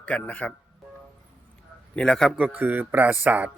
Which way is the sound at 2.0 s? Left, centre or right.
Centre.